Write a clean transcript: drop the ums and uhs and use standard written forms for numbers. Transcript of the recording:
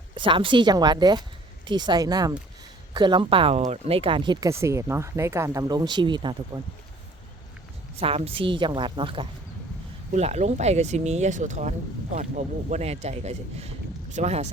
3-4 จังหวัดเด้ที่ใช้น้ำเขื่อนลำปาวในการเฮ็ดเกษตรเนาะในการดำรงชีวิตนะทุกคน3-4 จังหวัดเนาะกะ พุ้นละลงไปก็สิมียโสธรฮอดบ่บุบ่แน่ใจก็สิ มหา